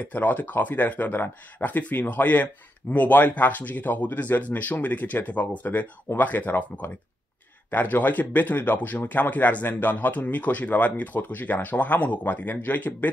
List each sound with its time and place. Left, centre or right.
0.0 s speech: left